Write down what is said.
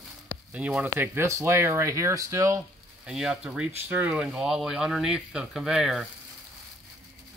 Then you want to take this layer right here still, and you have to reach through and go all the way underneath the conveyor.